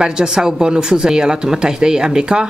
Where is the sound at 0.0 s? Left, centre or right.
Centre.